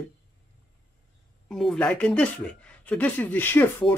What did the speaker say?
move like in this way. So this is the shear force.